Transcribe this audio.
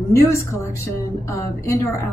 Newest collection of indoor